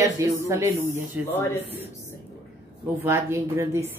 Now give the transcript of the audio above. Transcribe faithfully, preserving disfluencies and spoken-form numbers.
A Deus, aleluia, Jesus. Glória a Deus, Senhor. Louvado e engrandecido.